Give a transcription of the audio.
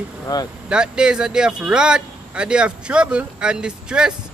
Right. That day is a day of wrath, a day of trouble and distress.